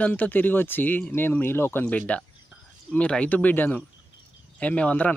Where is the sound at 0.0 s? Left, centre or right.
Left.